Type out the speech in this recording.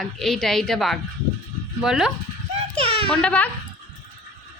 এইটা বাঘ। বলো, কোনটা বাঘ?